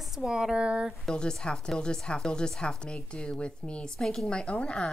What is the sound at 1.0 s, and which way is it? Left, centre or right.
Speech, centre.